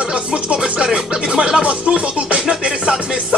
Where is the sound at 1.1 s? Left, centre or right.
Right.